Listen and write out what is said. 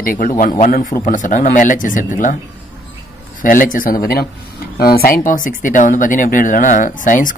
Equal to 1 1 prove பண்ண சொல்கிறாங்க. நம்ம எல்ஹெச்எஸ் எடுத்துக்கலாம். ஸோ எல்ஹெச்எஸ் வந்து பார்த்தீங்கன்னா sine power 6 theta வந்து பார்த்தீங்கன்னா எப்படி எழுதலாம்னா சைன்.